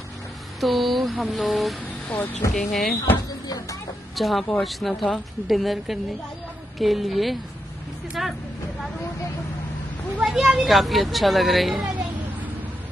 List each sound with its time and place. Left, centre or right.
0.6 s speech: centre
3.4 s speech: left
4.1 s speech: centre
10.2 s speech: centre